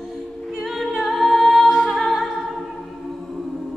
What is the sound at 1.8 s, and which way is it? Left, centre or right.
Music, centre.